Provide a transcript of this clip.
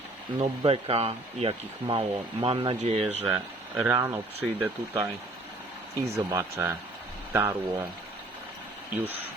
No beka jakich mało. Mam nadzieję, że rano przyjdę tutaj i zobaczę tarło już.